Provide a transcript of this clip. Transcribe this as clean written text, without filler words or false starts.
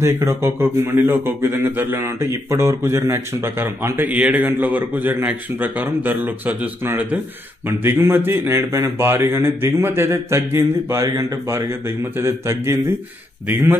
ఇక్కడ ఒక్కొక్క మండిలో ఒక్కొక్క విధంగా ధరలు ఉంటాయి. ఇప్పటి వరకు జరిగిన యాక్షన్ ప్రకారం అంటే 7 గంటల వరకు జరిగిన యాక్షన్ ప్రకారం ధరలు ఒకసారి చూసుకున్నట్లయితే మన దిగుమతి నేటిపైన భారీగానే దిగుమతి అయితే తగ్గింది. భారీగా అంటే భారీగా దిగుమతి అయితే తగ్గింది. దిగుమతి.